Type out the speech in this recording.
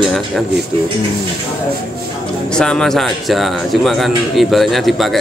Kan gitu. Sama saja, cuma kan ibaratnya dipakai.